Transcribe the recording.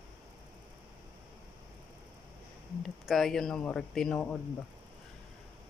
Nindot kayo no, murag tinuod ba.